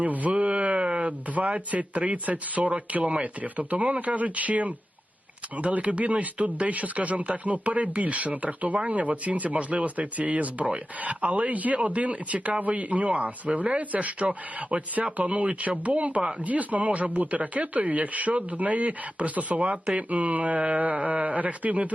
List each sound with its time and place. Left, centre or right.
0.0 s speech: right
0.3 s a sound: right
2.9 s speech: right